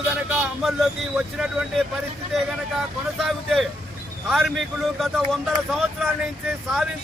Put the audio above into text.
గనక అమల్లోకి వచ్చినటువంటి పరిస్థితి గనక కొనసాగితే కార్మికులు గత వందల సంవత్సరాల నుంచి సాధించు.